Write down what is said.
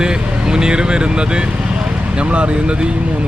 മുനീർ വരുന്നത് നമ്മൾ അറിയുന്നത് ഈ 3.